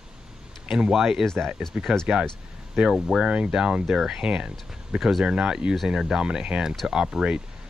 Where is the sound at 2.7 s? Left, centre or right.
Centre.